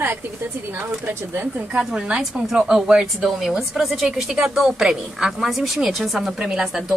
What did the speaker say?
Activității din anul precedent, în cadrul Nights.ro Awards 2011, ai câștigat două premii. Acum zi și mie ce înseamnă premiile astea, două.